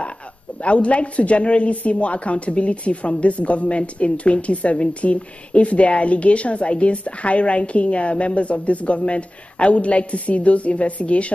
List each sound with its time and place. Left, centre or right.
0.6 s a woman's voice: left